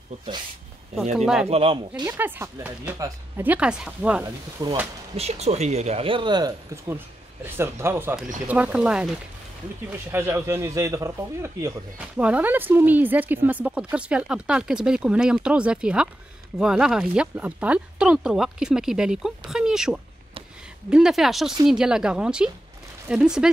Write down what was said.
وطيح. يعني هذه matelas la mousse. هي قاصحة. لا، هذه قاصحة. هذه قاصحة، voilà. هذه كتكون واقفة، ماشي قصوحيه كاع، غير كتكون على حساب الظهر وصافي اللي كيضرب. تبارك الله عليك. واللي كيبغي شي حاجة عاوتاني زايدة في الرطوبيه راه كياخذها. voilà، راه نفس المميزات كيف ما سبق وذكرت فيها الأبطال، كتبان لكم هنايا مطروزه فيها. voilà، ها هي الأبطال 33 كيف ما كيبان لكم، premier choix. قلنا فيها 10 سنين ديال la garantie. بالنسبة.